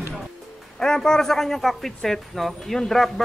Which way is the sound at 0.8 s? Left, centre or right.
Centre.